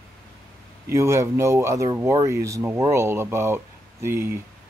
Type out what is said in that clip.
You have no other worries in the world about the